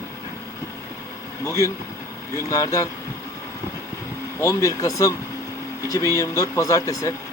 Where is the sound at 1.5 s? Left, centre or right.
Left.